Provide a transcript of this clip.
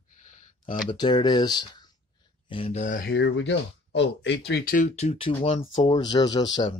But there it is. And here we go. Oh, 832-221-4007.